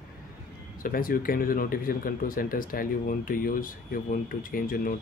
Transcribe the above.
So friends, you can use the notification control center style you want to use. You want to change your